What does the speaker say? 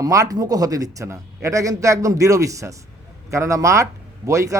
মাঠমুখো হতে দিচ্ছে না। এটা কিন্তু একদম দৃঢ় বিশ্বাস, কেননা মাঠ বইকার।